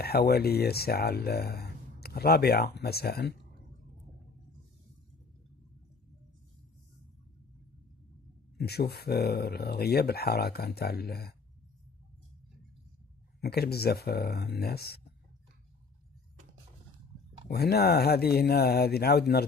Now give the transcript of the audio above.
حوالي الساعة 4 مساء. نشوف غياب الحركة نتاع ما كاش بزاف الناس. وهنا هذه نعاود نرجع.